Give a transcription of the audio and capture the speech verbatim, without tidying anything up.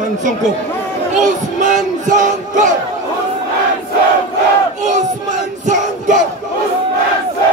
Sonko, Ousmane Sonko, Ousmane Sonko.